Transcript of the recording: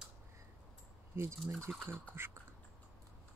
Видимо, дикая кошка.